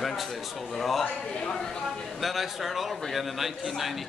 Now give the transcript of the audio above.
Eventually I sold it all. Then I started all over again in 1992.